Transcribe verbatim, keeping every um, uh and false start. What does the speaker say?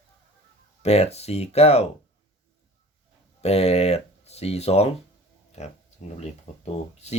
แปดสี่เก้า แปดสี่สอง ครับสำหรับเลขหกตัว